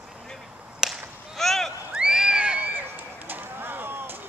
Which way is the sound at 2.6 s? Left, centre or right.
Right.